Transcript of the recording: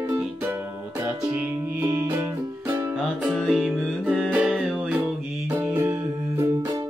人たち、熱い胸をよぎる。